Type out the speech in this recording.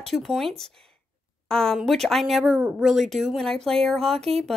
2 points, which I never really do when I play air hockey, but.